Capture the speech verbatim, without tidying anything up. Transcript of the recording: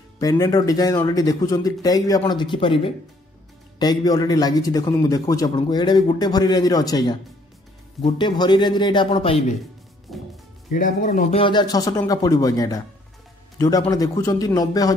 ପେଣ୍ଡେଣ୍ଟର design already ଦେଖୁଛନ୍ତି। Tag ବି ଆପଣ ଦେଖିପାରିବେ, ଟ୍ୟାଗ୍ ବି ଅଲରେଡ଼ି ଲାଗିଛି। ଦେଖନ୍ତୁ, ମୁଁ ଦେଖାଉଛି ଆପଣଙ୍କୁ। ଏଇଟା ବି ଗୋଟେ ଭରି ରେଞ୍ଜରେ ଅଛି ଆଜ୍ଞା। ଗୋଟେ ଭରି ରେଞ୍ଜରେ ଏଇଟା ଆପଣ ପାଇବେ। ଏଇଟା ଆପଣଙ୍କର ନବେ ହଜାର ଛଅଶହ ଟଙ୍କା ପଡ଼ିବ ଆଜ୍ଞା। ଏଇଟା ଯେଉଁଟା ଆପଣ ଦେଖୁଛନ୍ତି ନବେ।